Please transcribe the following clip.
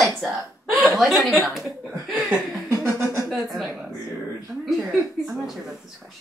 Lights up. The lights aren't even on. That's my last. Weird. I'm not sure about this question.